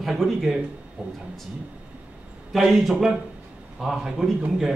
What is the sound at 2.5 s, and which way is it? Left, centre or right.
Speech, centre.